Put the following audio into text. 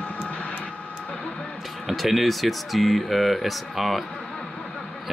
Antenne ist jetzt die SA.